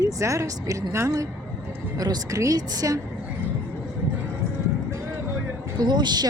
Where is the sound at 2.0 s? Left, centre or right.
Right.